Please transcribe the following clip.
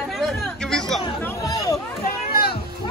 Give me some.